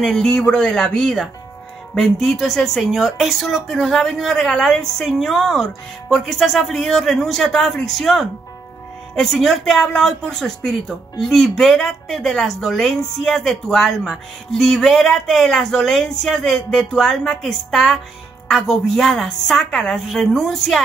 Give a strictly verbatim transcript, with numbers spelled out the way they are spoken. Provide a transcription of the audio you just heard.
El libro de la vida. Bendito es el Señor. Eso es lo que nos ha venido a regalar el Señor. Porque estás afligido, renuncia a toda aflicción. El Señor te habla hoy por su Espíritu. Libérate de las dolencias de tu alma. Libérate de las dolencias de, de tu alma que está agobiada. Sácalas, renuncia.